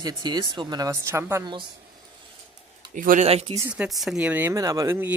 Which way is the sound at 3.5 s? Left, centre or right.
Centre.